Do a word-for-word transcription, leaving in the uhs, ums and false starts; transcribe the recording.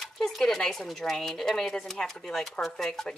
Just get it nice and drained. I mean, it doesn't have to be like perfect, but